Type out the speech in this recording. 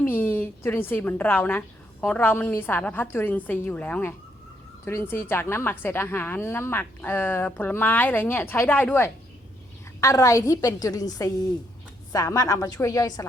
มีจุลินทรีย์เหมือนเรานะ ของเรามันมีสารพัดจุลินทรีย์อยู่แล้วไง จุลินทรีย์จากน้ำหมักเศษอาหาร น้ำหมัก ผลไม้อะไรเงี้ยใช้ได้ด้วย อะไรที่เป็นจุลินทรีย์สามารถเอามาช่วยย่อยสลาย